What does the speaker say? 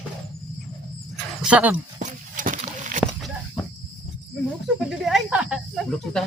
Usab. Mulukso pa jud ay. Mulukso ta.